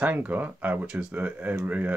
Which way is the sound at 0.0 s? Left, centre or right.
Centre.